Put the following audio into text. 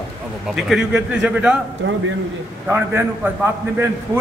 દીકરીઓ કેટલી છે બેટા? ત્રણ બહેનો છે. ત્રણ બહેન. બાપની બેન.